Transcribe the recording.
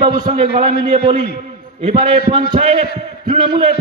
বাবুর সঙ্গে গলা মিলিয়ে বলি, এবারে পঞ্চায়েত তৃণমূলের।